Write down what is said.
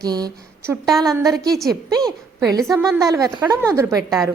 చుట్టాలందరికీ చెప్పి పెళ్లి సంబంధాలు వెతకడం మొదలుపెట్టారు.